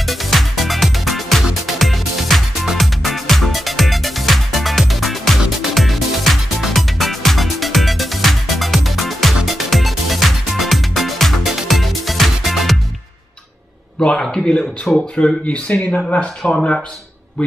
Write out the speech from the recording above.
Right, I'll give you a little talk through. You've seen in that last time lapse, we